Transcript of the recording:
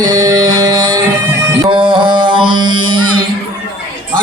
ஓம்.